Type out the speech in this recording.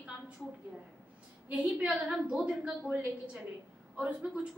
काम छूट गया है। यहीं पे अगर हम 2 दिन का गोल लेके चले और उसमें कुछ।